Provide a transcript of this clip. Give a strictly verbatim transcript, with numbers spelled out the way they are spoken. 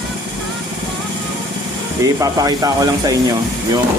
Ipapakita ko lang sa inyo yung